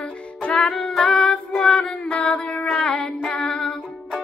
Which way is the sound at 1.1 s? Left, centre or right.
Centre.